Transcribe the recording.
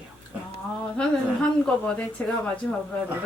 아, 선생님 한꺼번에 제가 마지막으로.